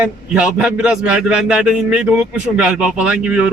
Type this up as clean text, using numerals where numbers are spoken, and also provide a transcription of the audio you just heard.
Ya ben biraz merdivenlerden inmeyi de unutmuşum galiba falan gibi.